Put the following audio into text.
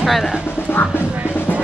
Try that.